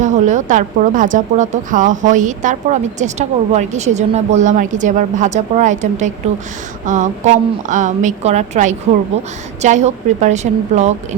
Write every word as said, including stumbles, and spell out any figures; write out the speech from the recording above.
হলেও তারপরও ভাজা পোড়া তো খাওয়া হয়ই, তারপর আমি চেষ্টা করবো আর কি। সেজন্য বললাম আর কি যে এবার ভাজা পোড়া আইটেমটা একটু কম মেক করার ট্রাই করব। যাই হোক, প্রিপারেশন ব্লগ।